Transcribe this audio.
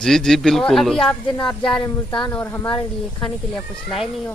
जी जी बिल्कुल। और अभी आप जनाब जा रहे हैं मुल्तान और हमारे लिए खाने के लिए आप कुछ लाए नहीं हो।